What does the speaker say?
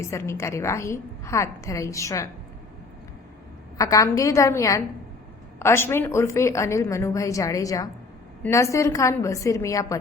કાયદેસરની કાર્યવાહી હાથ ધરાઈ છે. આ કામગીરી દરમિયાન અશ્વિન ઉર્ફે અનિલ મનુભાઈ જાડેજા, નસીર ખાન બસીર મિયા.